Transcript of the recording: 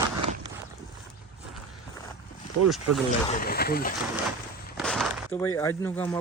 ફૂલ struggle છે ભાઈ, ફૂલ struggle. તો ભાઈ, આજનું કામ.